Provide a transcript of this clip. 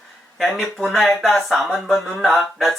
यांनी पुन्हा एकदा सामंत बंधूंना.